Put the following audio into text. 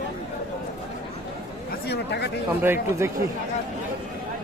আমরা একটু দেখি।